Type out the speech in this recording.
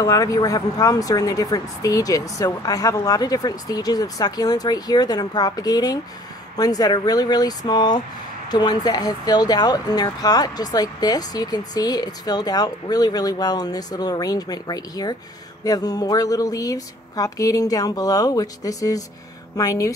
A lot of you were having problems during the different stages. So I have a lot of different stages of succulents right here that I'm propagating. Ones that are really, really small to ones that have filled out in their pot, just like this. You can see it's filled out really, really well in this little arrangement right here. We have more little leaves propagating down below, which this is my new